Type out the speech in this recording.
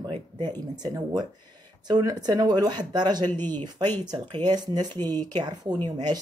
بغيت دائما تنوع، تنوع لواحد الدرجة اللي فايته القياس. الناس اللي كيعرفوني.